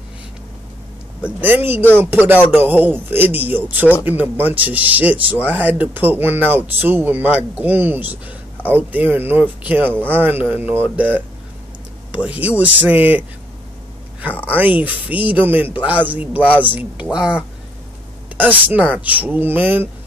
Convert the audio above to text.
But then he gonna put out the whole video talking a bunch of shit, so I had to put one out too with my goons out there in North Carolina and all that. But he was saying how I ain't feed him and blasey blasey blah. That's not true, man.